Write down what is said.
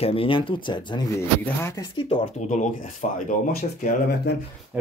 Keményen tudsz edzeni végig, de hát ez kitartó dolog, ez fájdalmas, ez kellemetlen.